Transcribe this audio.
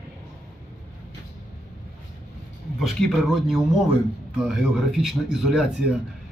Важкі природні умови та географічна ізоляція.